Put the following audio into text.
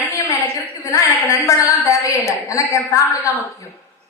கண்ணியம் எனக்கு இருக்குதுன்னா எனக்கு நண்பனெல்லாம் தேவையே இல்லை, எனக்கு என் ஃபேமிலி தான் முக்கியம்.